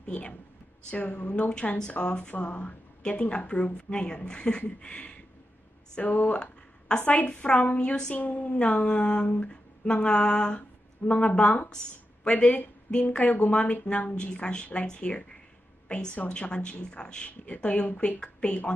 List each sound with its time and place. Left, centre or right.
0.0 s a woman's voice: left
14.1 s a woman's voice: centre